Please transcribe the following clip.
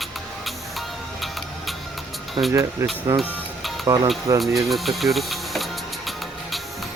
Önce rezistans bağlantılarını yerine takıyoruz.